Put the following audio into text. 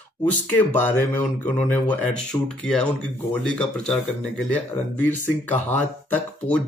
उसके बारे में उन्होंने वो एड शूट किया है। उनकी गोली का प्रचार करने के लिए रणवीर सिंह कहाँ तक पहुंच।